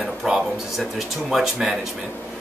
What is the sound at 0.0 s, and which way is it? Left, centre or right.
Speech, centre.